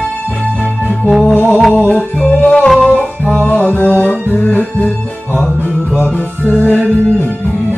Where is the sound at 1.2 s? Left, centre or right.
Left.